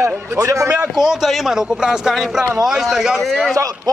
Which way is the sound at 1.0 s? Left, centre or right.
Centre.